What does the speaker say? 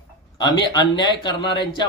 आम्ही अन्याय करणाऱ्यांच्या.